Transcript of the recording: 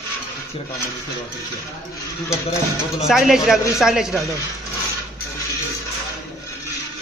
अच्छी रकम सेवा करके तू करता रहे। सारी इलायची डाल दो, सारी इलायची डाल दो।